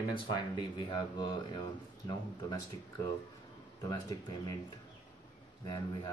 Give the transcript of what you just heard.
Payments, finally we have domestic payment. Then we have.